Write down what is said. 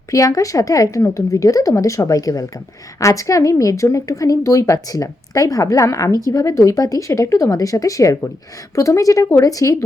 প্রিয়াঙ্কার সাথে আরেকটা নতুন ভিডিওতে তোমাদের সবাইকে welcome. আজকে আমি মেয়ের জন্য একটুখানি দই পাচ্ছিলাম, তাই ভাবলাম আমি কিভাবে দই পাতি সেটা একটু তোমাদের সাথে শেয়ার করি। প্রথমে যেটা করেছি,